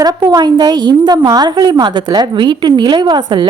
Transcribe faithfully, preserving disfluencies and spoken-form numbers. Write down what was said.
சிறப்பு வாய்ந்த இந்த மார்கழி மாதத்துல வீட்டு நிலைவாசல்ல.